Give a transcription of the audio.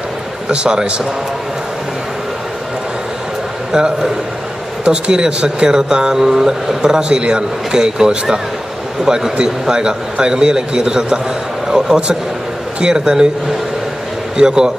Tässä saa reissata. Tuossa kirjassa kerrotaan Brasilian keikoista. Vaikutti aika mielenkiintoiselta. Ootko sä kiertänyt joko